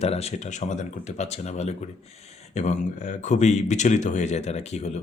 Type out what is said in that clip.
তারা সেটা সমাধান করতে পারছে না ভালো করে এবং খুবই বিচলিত হয়ে যায় তারা, কী হলো।